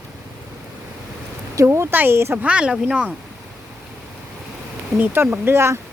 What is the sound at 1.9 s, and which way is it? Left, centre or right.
Speech, right.